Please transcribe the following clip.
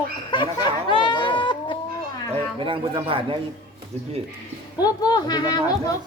ไปนั่งเพิ่นสัมภาษณ์เนี่ยพี่ ปูปู 5566